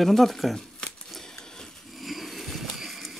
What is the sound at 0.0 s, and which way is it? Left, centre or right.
Speech, centre.